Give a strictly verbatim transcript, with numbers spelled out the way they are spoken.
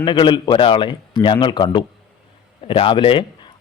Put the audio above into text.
നണ്ണുകളിൽ ഒരാളെ ഞങ്ങൾ കണ്ടു. രാവിലെ.